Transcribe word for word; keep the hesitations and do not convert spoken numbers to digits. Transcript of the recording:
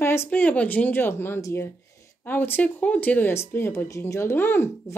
I explain about ginger, man dear, I will take whole day to explain about ginger. Lamb.